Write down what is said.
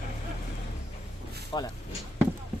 พอแล้ว